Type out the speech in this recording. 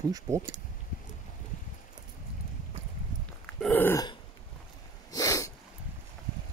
Frühsport.